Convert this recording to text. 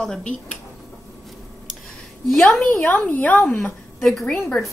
A beak. Yummy, yum, yum! The green bird.